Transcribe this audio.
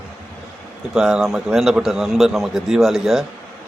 இப்போ நமக்கு வேண்டப்பட்ட நண்பர் நமக்கு தீபாவளிக்கு.